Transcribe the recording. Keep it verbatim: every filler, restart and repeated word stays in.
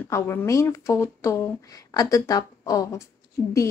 Our main photo at the top of the